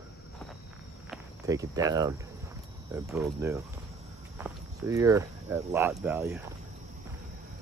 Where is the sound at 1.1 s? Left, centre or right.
Centre.